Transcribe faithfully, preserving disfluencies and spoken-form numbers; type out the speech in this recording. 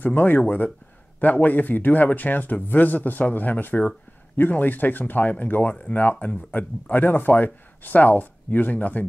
Familiar with it. That way, if you do have a chance to visit the southern hemisphere, you can at least take some time and go out and identify south using nothing.